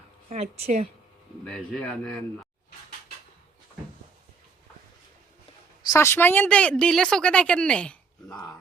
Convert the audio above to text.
আচ্ছা। বেশি আনেন। চশমা দিলে চোখে দেখেন নে? না।